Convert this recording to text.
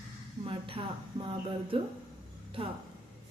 ಮಠ, ಮಾ ಬರೆದು ಠ.